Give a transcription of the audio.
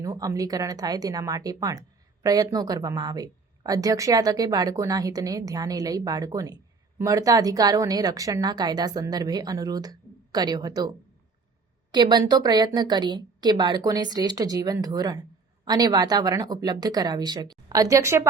અમલીકરણ થાય તેના માટે પણ પ્રયત્નો કરવામાં આવે. અધ્યક્ષે આ તકે બાળકોના હિતને ધ્યાને લઈ બાળકોને મળતા અધિકારો અને રક્ષણના કાયદા સંદર્ભે અનુરોધ કર્યો હતો કે બનતો પ્રયત્ન કરીએ કે બાળકોને શ્રેષ્ઠ જીવન ધોરણ અને વાતાવરણ ઉપલબ્ધ કરાવી શકીએ. અધ્યક્ષે.